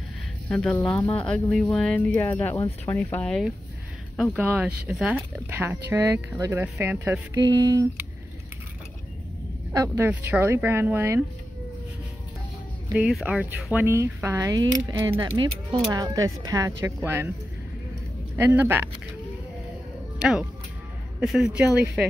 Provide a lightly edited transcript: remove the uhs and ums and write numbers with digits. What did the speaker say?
And the llama ugly one, yeah, that one's 25. Oh gosh, is that Patrick? Look at the Santa skiing. Oh, there's Charlie Brown one. These are 25, and let me pull out this Patrick one in the back. Oh, this is jellyfish.